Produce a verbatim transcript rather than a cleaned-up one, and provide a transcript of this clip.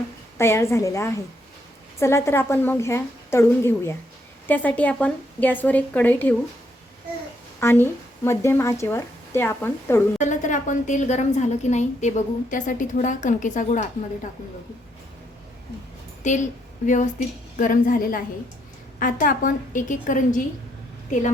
तयार झालेल्या आहे. चला तर आपण मग ह्या तळून घेऊया. त्यासाठी आपण गॅसवर एक कढई ठेवू आणि मध्यम आचेवर ते आपण तळून. चला तर आपण तेल गरम झालं की नाही ते बघू. त्यासाठी थोडा कणकेचा गोळा आतमध्ये टाकून बघू. तेल व्यवस्थित गरम झालेलं आहे. आता आपण एक एक करंजी तेला.